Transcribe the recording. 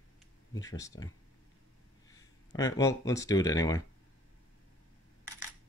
Interesting. All right, well, let's do it anyway.